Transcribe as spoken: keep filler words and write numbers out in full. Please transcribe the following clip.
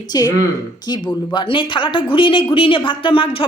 হুম। কি বলবো আর, নে থালাটা ঘুরিয়ে নে, ঘুরিয়ে নে, ভাতটা মাখ।